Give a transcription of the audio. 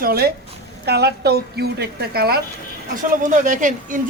চলে। কালারটাও কিউট একটা কালার। আসলে বন্ধুরা দেখেন।